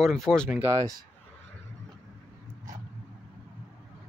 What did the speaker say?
Enforcement, guys.